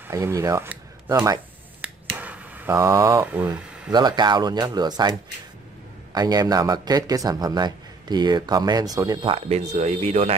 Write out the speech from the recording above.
Anh em nhìn thấy không? Rất là mạnh. Đó, ui, rất là cao luôn nhá, lửa xanh. Anh em nào mà kết cái sản phẩm này thì comment số điện thoại bên dưới video này.